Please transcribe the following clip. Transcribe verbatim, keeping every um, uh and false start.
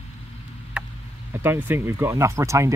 I don't think we've got enough retained